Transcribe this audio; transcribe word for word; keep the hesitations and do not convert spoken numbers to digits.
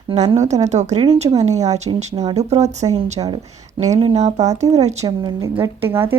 నన్ను తనతో క్రీడించమని యాచించినాడు, ప్రోత్సహించాడు. నేను నా పాతివ్రత్యం నుండి గట్టిగా.